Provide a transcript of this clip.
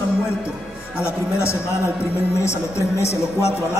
Muerto. A la primera semana, al primer mes, a los 3 meses, a los 4, al